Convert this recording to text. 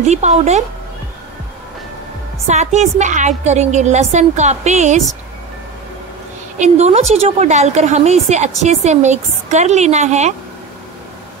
हल्दी पाउडर, साथ ही इसमें ऐड करेंगे लहसुन का पेस्ट। इन दोनों चीज़ों को डालकर हमें इसे अच्छे से मिक्स कर लेना है।